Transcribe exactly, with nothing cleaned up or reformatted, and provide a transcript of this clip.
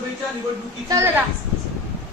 लोकसभेच्या निवडणुकीची चल दादा.